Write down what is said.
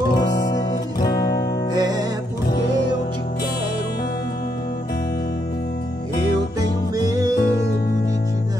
Você é porque eu te quero. Eu tenho medo de te dar.